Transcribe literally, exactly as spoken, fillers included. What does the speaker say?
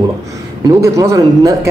من وجهه نظري ان.